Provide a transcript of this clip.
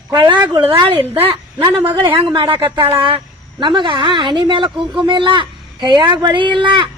ಕೊಳ್ಳ ಗುಳದಾಳ ಇಲ್ದ ನನ್ನ ಮಗಳು ಹೆಂಗ್ ಮಾಡಾಕತ್ತಾಳ? ನಮಗ ಹಣಿ ಮೇಲೆ ಕುಂಕುಮ ಇಲ್ಲ, ಕೈಯಾಗ ಬಳಿ ಇಲ್ಲ.